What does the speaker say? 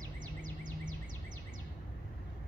(no speech)